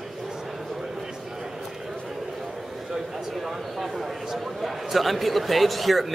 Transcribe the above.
So I'm Pete LePage here at